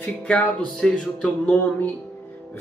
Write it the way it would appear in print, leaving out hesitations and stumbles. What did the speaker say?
Santificado seja o teu nome.